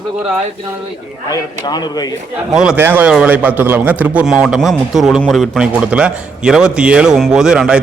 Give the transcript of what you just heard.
ஒரு 1400. 1400 ரூபாய். முதல்ல தேங்காயோட விலை பார்த்துலாங்க. திருப்பூர் மாவட்டமுங்க முத்தூர் ஒழுங்குமுறை விற்பனை கூடத்தில் 27/9.